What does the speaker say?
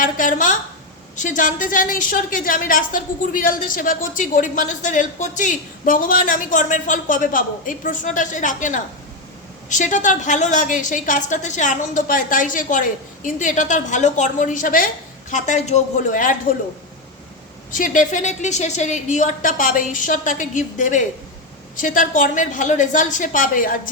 কর্মা। সে জানতে চায় না ঈশ্বরকে যে আমি রাস্তার কুকুর বিড়ালদের সেবা করছি, গরিব মানুষদের হেল্প করছি, ভগবান আমি কর্মের ফল কবে পাবো? এই প্রশ্নটা সে রাখে না। সেটা তার ভালো লাগে, সেই কাজটাতে সে আনন্দ পায়, তাই সে করে। কিন্তু এটা তার ভালো কর্ম হিসাবে খাতায় যোগ হলো, অ্যাড হলো। সে ডেফিনেটলি সে রিওয়ার্ডটা পাবে, ঈশ্বর তাকে গিফট দেবে, সে তার কর্মের ভালো রেজাল্ট সে পাবে। আর